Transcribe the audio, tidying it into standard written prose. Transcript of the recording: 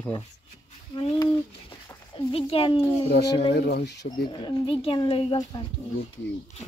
মানে বিজ্ঞান, রসায়নের রহস্য, বিজ্ঞান লই গল্প আর কি।